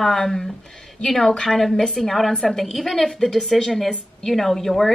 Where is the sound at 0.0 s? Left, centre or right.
Centre.